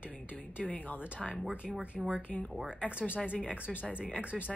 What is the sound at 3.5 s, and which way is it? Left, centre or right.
Speech, left.